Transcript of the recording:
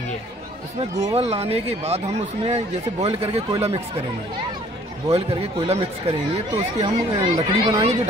उसमें गोबर लाने के बाद हम उसमें जैसे बॉईल करके कोयला मिक्स करेंगे, बॉईल करके कोयला मिक्स करेंगे तो उसकी हम लकड़ी बनाएंगे जो।